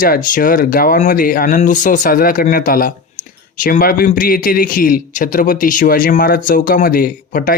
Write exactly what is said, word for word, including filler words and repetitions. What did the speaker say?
शहर गावांमध्ये आनंदोत्सव साजरा करण्यात आला. शेंबाळपिंपरी येथे देखील छत्रपती शिवाजी महाराज चौकामध्ये फटाके.